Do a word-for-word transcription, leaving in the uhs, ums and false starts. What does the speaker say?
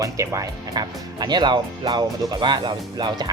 เก็บไว้นะครับ อันนี้เราเรามาดูก่อนว่าเราเราจะหา